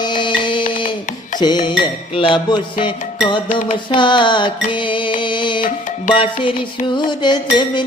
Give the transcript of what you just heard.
সে একলা বসে কদম শাখে, বাঁশির সুরে।